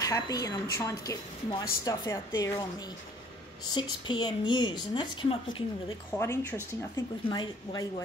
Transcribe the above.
Happy, and I'm trying to get my stuff out there on the 6 p.m. news, and that's come up looking really quite interesting. I think we've made it way, way.